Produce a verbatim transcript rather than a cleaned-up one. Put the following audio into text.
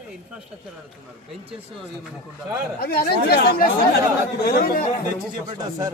Infrastructure అడుగుతున్నారు, benches అవి మనకు. అవి అరేంజ్ చేస్తాం. సార్.